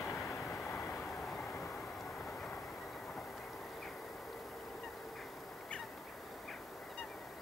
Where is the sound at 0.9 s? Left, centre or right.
Centre.